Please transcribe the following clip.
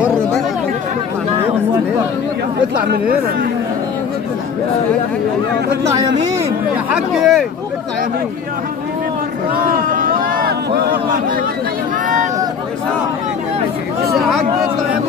بره بقى، اطلع من هنا، اطلع يمين يا حاج، اطلع يمين يا حاج، اطلع يمين.